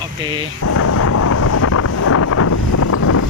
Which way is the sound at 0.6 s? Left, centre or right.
Left.